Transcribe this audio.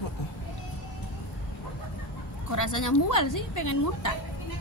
Kok rasanya mual sih, pengen muntah.